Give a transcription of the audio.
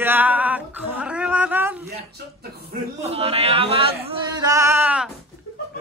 いやー、これはなん、いや、ちょっとこれはまずいな。